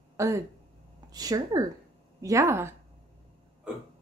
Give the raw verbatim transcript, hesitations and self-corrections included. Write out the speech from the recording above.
Uh, sure. Yeah.